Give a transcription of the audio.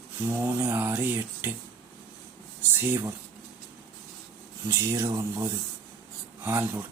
368 C board, 09 all board.